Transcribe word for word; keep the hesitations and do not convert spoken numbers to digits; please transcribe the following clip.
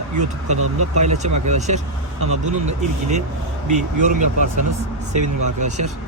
YouTube kanalımda paylaşacağım arkadaşlar. Ama bununla ilgili bir yorum yaparsanız sevinirim arkadaşlar.